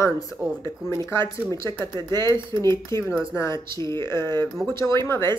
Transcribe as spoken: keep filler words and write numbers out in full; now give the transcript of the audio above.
Ovde, komunikaciju mi čekate definitivno, znači, e, moguće ovo ima veze.